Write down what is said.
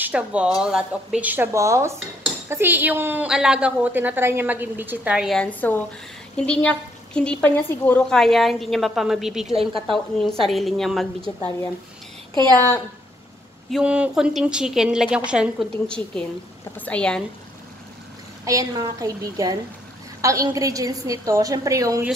Vegetable, lot of vegetables. Kasi yung alaga ko, tinatry niya maging vegetarian. So, hindi pa niya siguro kaya, hindi niya mapamabibigla yung sarili niya mag-vegetarian. Kaya, yung kunting chicken, nilagyan ko siya ng kunting chicken. Tapos, ayan. Ayan, mga kaibigan. Ang ingredients nito, syempre yung